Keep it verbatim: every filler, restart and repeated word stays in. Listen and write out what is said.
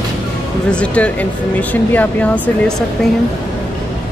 Visitor information भी आप यहाँ से ले सकते हैं।